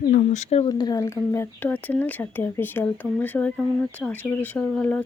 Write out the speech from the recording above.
নমস্কার বন্ধুরা, welcome back to our channel Sathi official. তোমরা সবাই কেমন আছো? আশা করি সবাই ভালো।